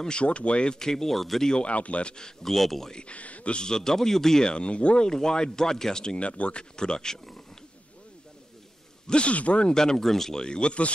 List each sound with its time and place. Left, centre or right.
0.1 s speech: left
0.7 s speech: centre
1.6 s speech: left
2.4 s speech: centre
3.1 s speech: left
3.5 s speech: left
4.5 s speech: left
5.0 s speech: left
6.1 s speech: left
6.8 s speech: left
9.2 s speech: left
9.7 s speech: left
10.0 s speech: centre
10.3 s speech: left